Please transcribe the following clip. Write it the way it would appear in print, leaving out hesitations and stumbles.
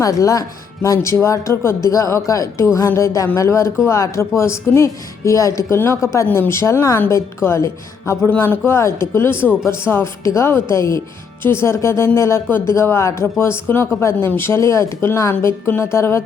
మరలా మంచి వాటర్ కొద్దిగా ఒక 200 ml వరకు వాటర్ పోసుకుని ఈ అటుకులను ఒక 10 నిమిషాలు నానబెట్టుకోవాలి. అప్పుడు మనకు అటుకులు సూపర్ సాఫ్ట్గా అవుతాయి. చూసారు కదండి, ఇలా కొద్దిగా వాటర్ పోసుకుని ఒక 10 నిమిషాలు ఈ అటుకులు నానబెట్టుకున్న తర్వాత.